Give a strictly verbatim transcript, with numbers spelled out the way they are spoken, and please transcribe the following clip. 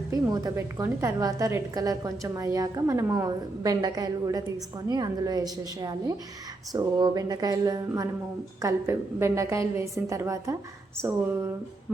మూత పెట్టుకొని తర్వాత రెడ్ కలర్ కొంచెం అయ్యాక మనము బెండకాయలు కూడా తీసుకొని అందులో వేసేసేయాలి. సో బెండకాయలు మనము కలిపి బెండకాయలు వేసిన తర్వాత సో.